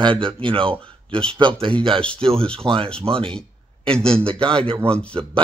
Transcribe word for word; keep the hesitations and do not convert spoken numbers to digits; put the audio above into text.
Had to, you know, just felt that he got to steal his client's money. And then the guy that runs the